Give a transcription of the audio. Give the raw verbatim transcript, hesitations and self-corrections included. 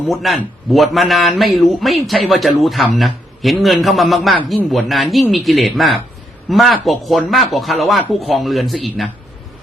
มุตินั่น บวชมานานไม่รู้ไม่ใช่ว่าจะรู้ธรรมนะ เห็นเงินเข้ามามากๆ ยิ่งบวชนานยิ่งมีกิเลสมาก มากกว่าคนมากกว่าฆราวาสผู้ครองเรือนซะอีกนะ